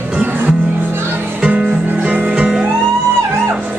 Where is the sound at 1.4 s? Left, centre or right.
Right.